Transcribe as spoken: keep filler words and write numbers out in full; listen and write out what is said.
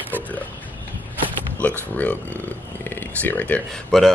Poked it up. Looks real good. Yeah, you can see it right there. But uh,